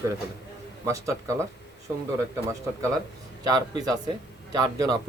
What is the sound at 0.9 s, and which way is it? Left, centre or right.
Speech, centre.